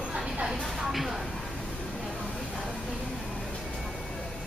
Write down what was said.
Giấy tờ cho nó xong rồi. Giờ còn giấy tờ bên kia.